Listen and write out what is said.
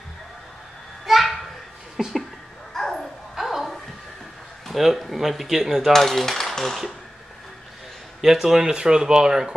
Oh. Nope, you might be getting a doggy. Okay. You have to learn to throw the ball around.